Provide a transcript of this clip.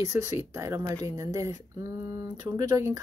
있을 수 있다 이런 말도 있는데 종교적인.